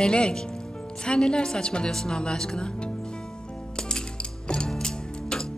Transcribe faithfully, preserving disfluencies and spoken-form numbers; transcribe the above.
Melek, sen neler saçmalıyorsun Allah aşkına?